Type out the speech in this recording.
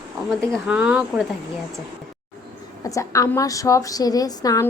আমার দিকে হাঁ করে তাকিয়ে আছে। আচ্ছা, আমার সব সেরে স্নান।